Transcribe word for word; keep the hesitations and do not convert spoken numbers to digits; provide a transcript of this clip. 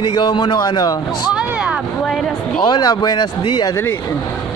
Sinigaw mo nung ano? Hola, buenos dias. Hola, buenos dias. Dali.